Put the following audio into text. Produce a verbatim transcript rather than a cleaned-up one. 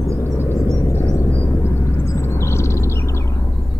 (no speech)